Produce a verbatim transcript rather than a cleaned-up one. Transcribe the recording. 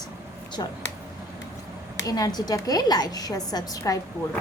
চলো, এনার্জিটাকে like, share, subscribe করবে।